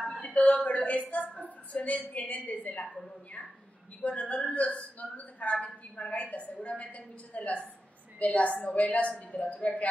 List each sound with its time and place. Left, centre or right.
0.2 s a woman's voice: left
1.4 s a sound: left
2.1 s a woman's voice: left
4.0 s a woman's voice: left